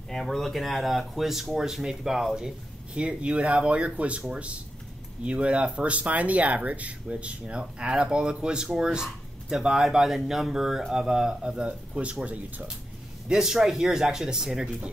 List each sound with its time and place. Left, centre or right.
0.1 s speech: centre; by 12.6 s right
13.3 s speech: centre